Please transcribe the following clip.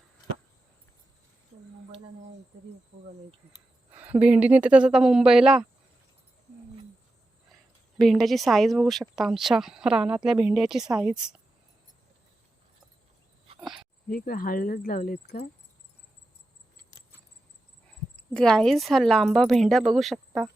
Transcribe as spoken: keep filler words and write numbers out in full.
मुंबईला नाही तरी उपयोगाला येते. भेंडी नेते तसं आता मुंबईला. भेंड्याची साईज बघू शकता, आमच्या रानातल्या भेंड्याची साईज. हे काय हळद लावलेत काय? गाईज, हा लांबा भेंडा बघू शकता.